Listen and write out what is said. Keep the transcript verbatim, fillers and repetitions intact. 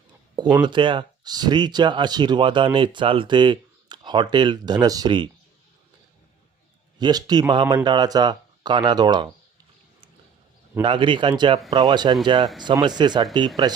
कोणत्या श्रीच्या आशीर्वादाने चालते hotel Dhanashree? S T महामंडळाचा कानाडोळा. नागरिकांच्या, प्रवाशांच्या समस्येसाठी प्रश.